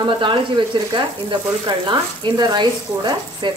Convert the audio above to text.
நம்ம தாளிச்சு வச்சிருக்க இந்த பொருட்கள்லாம் இந்த ரைஸ் கூட சேர்த்து.